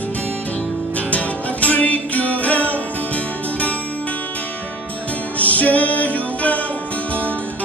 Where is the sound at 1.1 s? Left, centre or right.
Left.